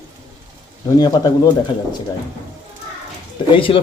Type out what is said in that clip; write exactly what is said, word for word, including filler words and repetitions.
ধনিয়া পাতাগুলোও দেখা যাচ্ছে গায়ে। তো এই ছিল।